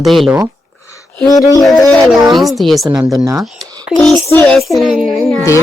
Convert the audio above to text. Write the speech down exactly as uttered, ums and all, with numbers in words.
యూదయలో మీరు యూదయలో క్రీస్తు యేసునందున్న క్రీస్తు యేసునందున్న.